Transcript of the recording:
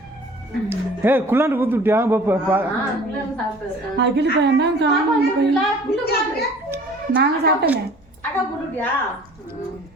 ஏ குள்ளாண்டு கொடுத்து விட்டியா? அகிலி பையன் தான் காணும். அந்த பையன். நாங்க சாப்பிட்டோமே. அக்கா போட்டுட்டியா?